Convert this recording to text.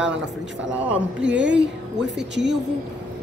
Lá na frente e falar, ó, ampliei o efetivo.